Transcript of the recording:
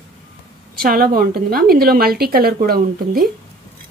చాలా బాగుంటుంది మ్యామ్. ఇందులో మల్టీ కలర్ కూడా ఉంటుంది.